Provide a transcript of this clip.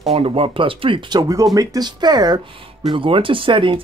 On the OnePlus 3. So we're gonna make this fair. We're gonna go into settings.